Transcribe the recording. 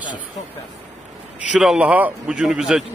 Şükür Allaha bu günü bizə.